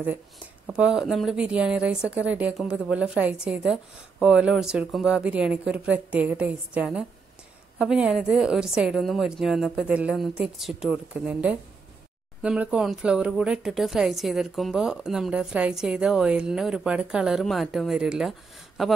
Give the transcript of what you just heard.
അപ്പോൾ നമ്മൾ ബിരിയാണി റൈസൊക്കെ റെഡിയാക്കുമ്പോൾ ഇതുപോലെ ഫ്രൈ ചെയ്ത ഓയിൽ ഒഴിച്ചു കൊടുക്കുമ്പോൾ ആ ബിരിയാണിക്ക് ഒരു പ്രത്യേക ടേസ്റ്റാണ്. അപ്പോൾ ഞാനിത് ഒരു സൈഡൊന്ന് മൊരിഞ്ഞ് വന്നപ്പോൾ ഇതെല്ലാം ഒന്ന് തിരിച്ചിട്ട് കൊടുക്കുന്നുണ്ട്. നമ്മൾ കോൺഫ്ലവർ കൂടെ ഇട്ടിട്ട് ഫ്രൈ ചെയ്തെടുക്കുമ്പോൾ നമ്മുടെ ഫ്രൈ ചെയ്ത ഓയിലിന് ഒരുപാട് കളറ് മാറ്റം വരില്ല. അപ്പോൾ